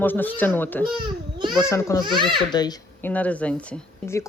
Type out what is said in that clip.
Можна стягнути, бо Арсенко у нас дуже худий. І на резинці. Дві.